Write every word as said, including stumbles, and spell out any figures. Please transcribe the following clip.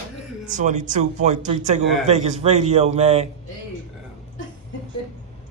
twenty-two point three Takeover Yeah. Vegas Radio, man. Hey. Yeah.